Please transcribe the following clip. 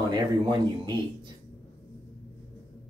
On everyone you meet.